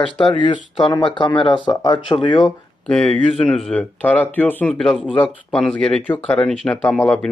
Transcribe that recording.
Arkadaşlar, yüz tanıma kamerası açılıyor. Yüzünüzü taratıyorsunuz. Biraz uzak tutmanız gerekiyor, karenin içine tam alabilmek.